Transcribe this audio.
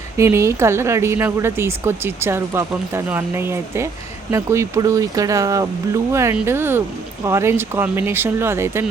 నేను ఏ కలర్ అడిగినా కూడా తీసుకొచ్చి ఇచ్చారు పాపం తను అన్నయ్య అయితే. నాకు ఇప్పుడు ఇక్కడ blue and orange కాంబినేషన్లో అదైతే.